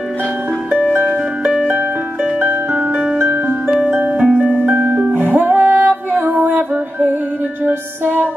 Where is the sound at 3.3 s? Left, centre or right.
Right.